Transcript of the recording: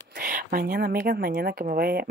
Mañana, amigas, mañana que me vaya.